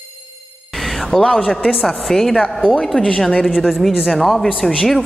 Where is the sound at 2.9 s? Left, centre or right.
Left.